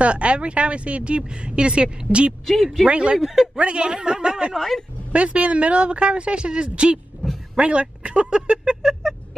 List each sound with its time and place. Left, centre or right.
0.0 s speech: right
2.4 s speech: centre
2.9 s speech: right
3.2 s speech: centre
3.5 s speech: right
4.6 s speech: centre
5.1 s speech: right
7.2 s a sound: left
7.5 s speech: right